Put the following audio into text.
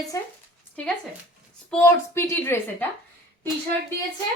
ঠিক আছে, sports PT dress এটা, টি শার্ট দিয়েছে।